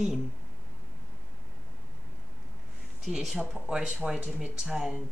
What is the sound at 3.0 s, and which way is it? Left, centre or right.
Speech, centre.